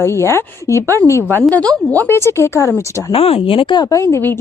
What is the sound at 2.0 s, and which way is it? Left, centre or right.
Speech, left.